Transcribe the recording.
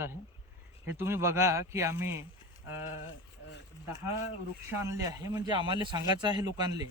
आहे. हे तुम्ही बघा की आम्ही 10 वृक्ष आणले आहे. म्हणजे आम्हाला सांगायचं आहे लोकांले.